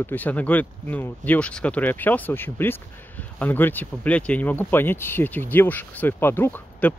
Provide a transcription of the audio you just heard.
То есть она говорит, ну, девушка, с которой я общался, очень близко, она говорит, типа, блядь, я не могу понять этих девушек, своих подруг, да.